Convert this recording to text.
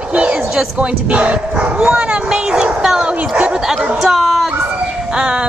He is just going to be one amazing fellow. He's good with other dogs.